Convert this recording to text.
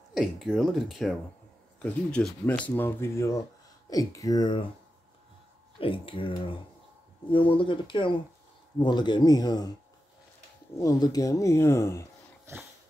Hey, girl, look at the camera. Because you just messing my video up. Hey, girl. Hey, girl. You don't want to look at the camera? You want to look at me, huh? You want to look at me, huh?